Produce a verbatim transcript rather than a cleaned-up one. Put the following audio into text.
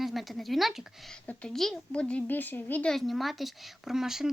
Нажмете на дзвіночок, то тоді буде більше відео зніматись про машинки.